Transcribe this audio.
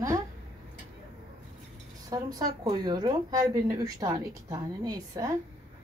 Sarımsak koyuyorum. Her birine 3 tane, 2 tane neyse.